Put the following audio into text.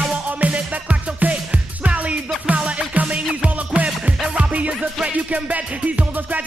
Hour or minute, the clock shall tick. Smiley the Smiler is coming, he's well equipped. And Robbie is a threat, you can bet. He's on the scratch.